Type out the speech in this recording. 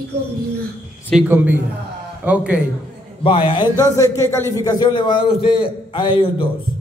Sí combina. Sí combina. Ok. Vaya, entonces, ¿qué calificación le va a dar usted a ellos dos?